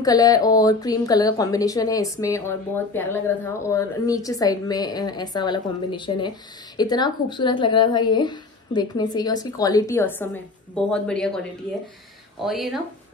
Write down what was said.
Colour और cream colour का combination है इसमें और बहुत प्यारा लग रहा था। और नीचे साइड में ऐसा वाला कॉम्बिनेशन है, इतना खूबसूरत लग रहा था ये देखने से ही। और इसकी क्वालिटी औसम है, बहुत बढ़िया क्वालिटी है। और ये ना।